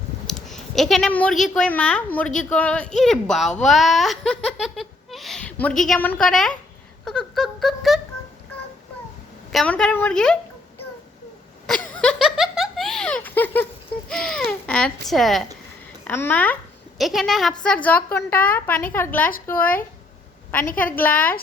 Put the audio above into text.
এখানে মুরগি কই মা? মুরগি কই? ইরে বাবা, মুরগি কেমন করে? কেমন করে মুরগি? আচ্ছা আম্মা, এখানে হাফসার জগ কোনটা? পানি খাওয়ার গ্লাস কই? পানি খাওয়ার গ্লাস।